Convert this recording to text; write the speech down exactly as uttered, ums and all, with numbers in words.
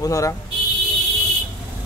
বন্ধুরা।